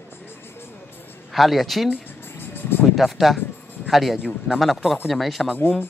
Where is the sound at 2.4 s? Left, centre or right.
Left.